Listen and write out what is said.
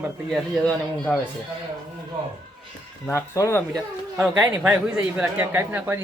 તૈયાર થઈ જાય અને ઊંઘ આવે છે, નાક સોળવા મીઠા. હાલો, કાંઈ નહીં ભાઈ, હુઈ જાય. પેલા કેક કાપી નાખવાની.